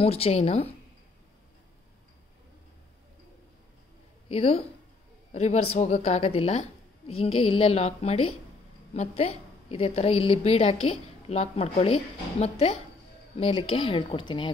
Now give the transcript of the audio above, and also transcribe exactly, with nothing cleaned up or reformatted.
ಮೂರು ಚೈನು. ಇದು ರಿವರ್ಸ್ ಹೋಗೋಕ್ಕಾಗೋದಿಲ್ಲ, ಹೀಗೆ ಇಲ್ಲೇ ಲಾಕ್ ಮಾಡಿ ಮತ್ತು ಇದೇ ಥರ ಇಲ್ಲಿ ಬೀಡ್ ಹಾಕಿ ಲಾಕ್ ಮಾಡ್ಕೊಳ್ಳಿ. ಮತ್ತು ಮೇಲಕ್ಕೆ ಹೇಳ್ಕೊಡ್ತೀನಿ.